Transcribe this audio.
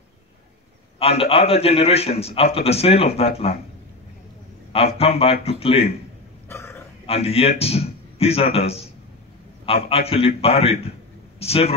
And other generations after the sale of that land have come back to claim, and yet these others have actually buried several.